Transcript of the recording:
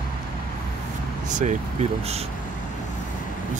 Szép piros.